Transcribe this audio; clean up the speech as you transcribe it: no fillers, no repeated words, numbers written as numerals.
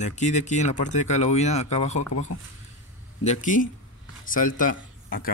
De aquí, en la parte de acá de la bobina, acá abajo, acá abajo. De aquí salta acá.